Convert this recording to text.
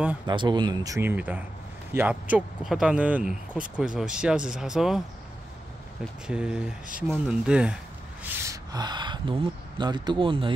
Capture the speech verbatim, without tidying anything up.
나서보는 중입니다. 이 앞쪽 화단은 코스코에서 씨앗을 사서 이렇게 심었는데, 아, 너무 날이 뜨거웠나?